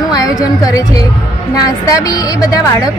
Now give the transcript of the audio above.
આયોજન કરે છે. નાસ્તા બી એ બધા બાળકો.